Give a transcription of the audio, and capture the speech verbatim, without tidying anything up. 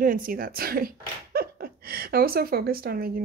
Didn't see that, sorry. I was so focused on making